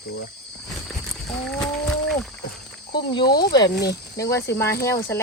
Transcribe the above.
ตัว โอ้ คุ้มอยู่แบบนี้นึกว่าสิมาแห้วซะ